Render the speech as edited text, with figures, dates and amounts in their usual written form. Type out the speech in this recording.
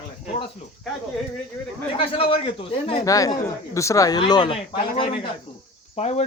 थोडा स्लो. ते कशाला वर घेतो? नाही, दुसरा येलो वाला. त्याला काय नाही करायचं. पाय वर.